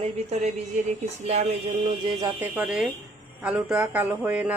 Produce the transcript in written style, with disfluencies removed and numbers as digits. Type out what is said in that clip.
এর ভিতরে ভিজিয়ে রেখেছিলাম এজন্য যে যাতে করে আলুটা কালো হয়ে না।